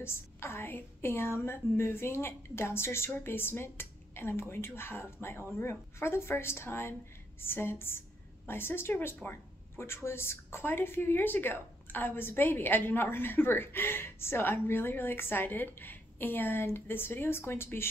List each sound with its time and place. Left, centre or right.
0.0 s a woman's voice: left